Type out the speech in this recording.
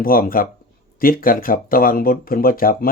พร้อมครับ ติดกันครับ แต่ว่าเพิ่นบ่จับมา